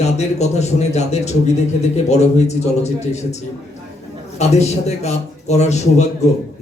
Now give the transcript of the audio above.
যাদের কথা শুনে, যাদের ছবি দেখে দেখে বড় হয়েছি, চলচ্চিত্রে এসেছি, তাদের সাথে কাজ করার সৌভাগ্য।